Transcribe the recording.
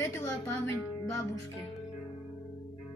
Светлая память бабушке.